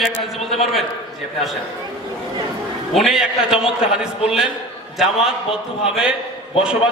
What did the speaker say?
একটা হাদিস বলতে পারবেন? জি, আপনি আসেন। উনি একটা চমৎকার হাদিস বললেন, জামাতবদ্ধভাবে বসবাস।